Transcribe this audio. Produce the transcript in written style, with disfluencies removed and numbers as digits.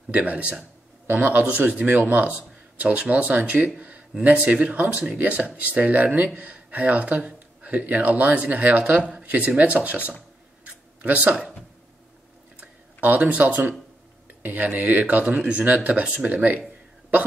Deməlisən. Ona acı söz demək olmaz. Çalışmalısan ki, nə sevir, hamısını eləyəsən. İstəklərini həyata, yəni Allahın izni ilə həyata keçirməyə çalışasan. Və s. Adi misal üçün, yəni qadının üzünə təbəssüm eləmək. Baxın,